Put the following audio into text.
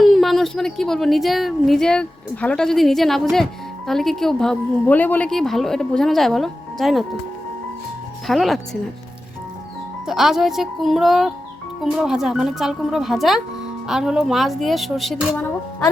মানুষ মানে কি বলবো, নিজের নিজের ভালোটা যদি নিজে না বুঝে তাহলে কি কেউ বলে বলে কি ভালো এটা বোঝানো যায় বলো? যায় না তো। ভালো লাগছে না। তো আজ হয়েছে কুমড়ো কুমড়ো ভাজা, মানে চাল কুমড়ো ভাজা, আর হলো মাছ দিয়ে সর্ষে দিয়ে বানাবো। আর।